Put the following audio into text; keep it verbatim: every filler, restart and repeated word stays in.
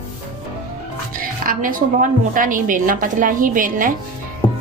आपने इसको बहुत मोटा नहीं बेलना, पतला ही बेलना है।